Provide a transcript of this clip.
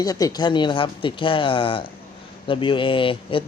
จะติดแค่นี้นะครับ ติดแค่ WA S.